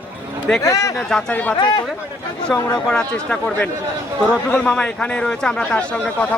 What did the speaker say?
দেখে শুনে যাচাই বাছাই করে সংগ্রহ করার চেষ্টা করবেন। তো রফিকুল মামা এখানেই রয়েছে, আমরা তার সঙ্গে কথা।